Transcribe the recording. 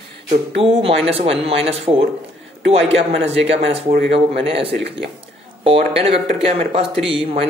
तो 2 -1 -4, 2 i cap minus j cap minus 4 k cap को मैंने ऐसे लिख लिया। और एन वेक्टर क्या है मेरे पास, 3 -।